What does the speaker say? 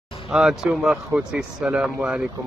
أنتم اخوتي السلام عليكم.